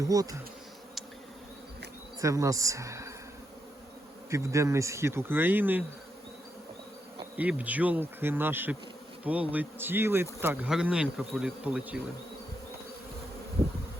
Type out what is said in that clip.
Год. Це в нас південний схід України. І бджолки наші полетіли. Так, гарненько полетіли.